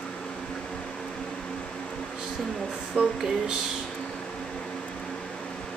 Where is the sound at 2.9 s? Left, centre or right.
Centre.